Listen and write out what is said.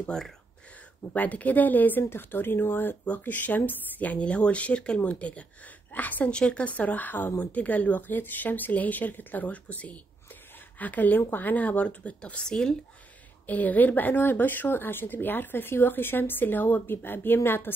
بره. وبعد كده لازم تختاري نوع واقي الشمس، يعني اللي هو الشركة المنتجة. أحسن شركة الصراحة منتجة لواقيات الشمس اللي هي شركة لاروش بوزيه، هكلمكم عنها برضو بالتفصيل. غير بقى نوع البشرة عشان تبقي عارفة، في واقي شمس اللي هو بيبقى بيمنع.